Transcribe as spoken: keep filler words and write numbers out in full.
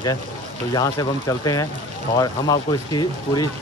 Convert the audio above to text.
है। तो यहाँ से अब हम चलते हैं और हम आपको इसकी पूरी।